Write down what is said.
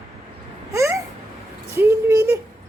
Cilveli.